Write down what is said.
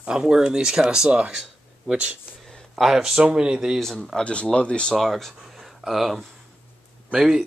I'm wearing these kind of socks, which I have so many of these, and I just love these socks. Maybe.